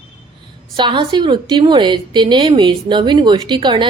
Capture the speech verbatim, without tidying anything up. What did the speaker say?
साहसी वृत्तीमुळे ते नेहमीच नवीन गोष्टी करण्यात.